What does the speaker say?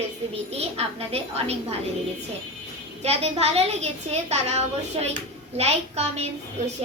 রেসিপিটি আপনাদের অনেক ভালো লেগেছে। যাদের ভালো লেগেছে তারা অবশ্যই লাইক, কমেন্টস ও।